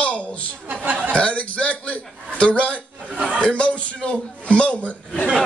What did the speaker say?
Pause at exactly the right emotional moment.